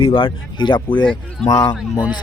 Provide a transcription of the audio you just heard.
রবিবার হীরাপুরে মা মনসা।